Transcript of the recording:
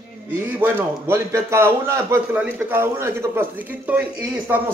Y bueno, voy a limpiar cada una. Después que la limpie cada una, le quito el plastiquito y estamos.